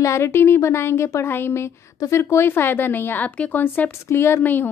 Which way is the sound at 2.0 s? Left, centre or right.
Left.